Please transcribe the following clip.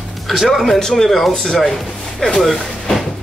Gezellig mensen om weer bij Hans te zijn. Echt leuk.